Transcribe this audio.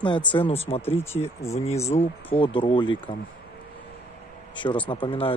Цену смотрите внизу под роликом. Еще раз напоминаю,